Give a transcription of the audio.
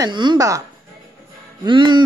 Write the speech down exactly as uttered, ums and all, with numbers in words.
And MMMBop. Mm.